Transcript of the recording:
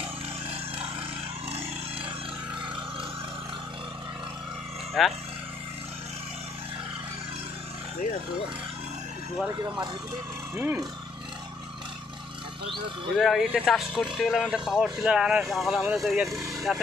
হ্যাঁ, দুবারে কিরকম মাটি। এবার এটা চাষ করতে গেলে আমাদের পাওয়ার টিলার আনার আমাদের তো।